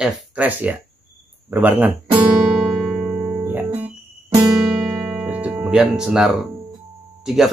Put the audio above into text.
F crash ya, berbarengan ya. Terus kemudian senar 3.